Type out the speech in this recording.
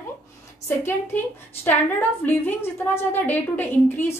है। Second thing, standard of living जितना ज्यादा day to day increase.